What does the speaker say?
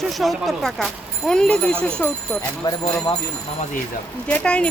270 টাকা, অনলি 270। একবারে বড় মাপ, নামাজি হিজাব। যেটাই।